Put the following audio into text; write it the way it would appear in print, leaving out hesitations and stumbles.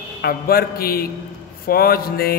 अकबर की फौज ने।